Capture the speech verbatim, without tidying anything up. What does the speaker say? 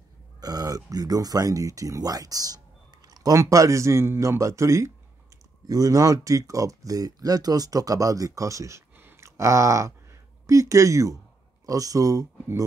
Uh, you don't find it in whites. Comparison number three, you will now take up the, let us talk about the causes. Uh, P K U, also known